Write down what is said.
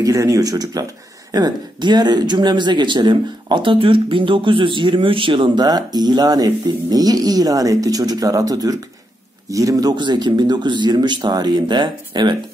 Sergileniyor çocuklar. Evet, diğer cümlemize geçelim. Atatürk 1923 yılında ilan etti. Neyi ilan etti çocuklar Atatürk? 29 Ekim 1923 tarihinde. Evet.